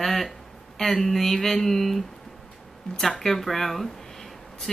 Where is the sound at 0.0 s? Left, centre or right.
Centre.